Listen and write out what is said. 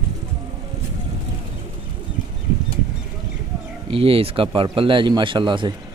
ये इसका पर्पल है जी माशाल्लाह से।